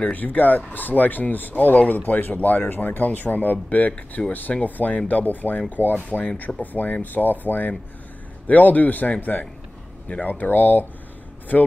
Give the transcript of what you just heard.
You've got selections all over the place with lighters when it comes from a Bic to a single flame, double flame, quad flame, triple flame, soft flame. They all do the same thing. You know, they're all filled.